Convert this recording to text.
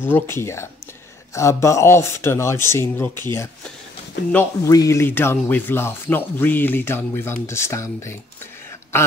Ruqyah, but often I've seen Ruqyah not really done with love, not really done with understanding.